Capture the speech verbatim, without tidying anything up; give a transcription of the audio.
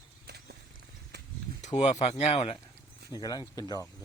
ถั่วฝักยาวแหละนี่กำลังเป็นดอก